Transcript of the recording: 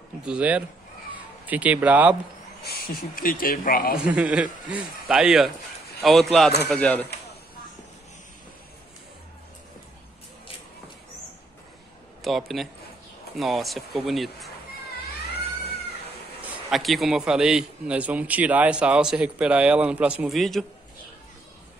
Do zero. Fiquei brabo. Fiquei brabo. Tá aí, ó. Ao outro lado, rapaziada. Top, né? Nossa, ficou bonito. Aqui, como eu falei, nós vamos tirar essa alça e recuperar ela no próximo vídeo.